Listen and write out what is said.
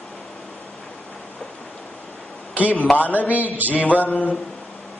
की मानवी जीवन.